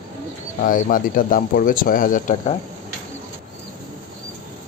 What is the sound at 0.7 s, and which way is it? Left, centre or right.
Speech, left.